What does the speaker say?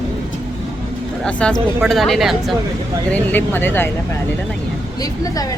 तर असा आज पोपट झालेला आहे आमचा. ग्रीन लीफमध्ये जायला मिळालेलं नाही आहे. लिफ्टनं जाऊया.